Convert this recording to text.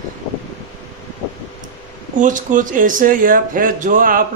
कुछ कुछ ऐसे ऐप है जो आप।